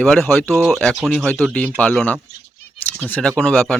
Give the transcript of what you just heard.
এবারে হয়তো এখনই হয়তো ডিম পারলো না, সেটা কোনো ব্যাপার।